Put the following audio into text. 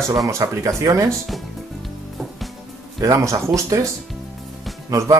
Vamos a aplicaciones, le damos ajustes, nos vamos.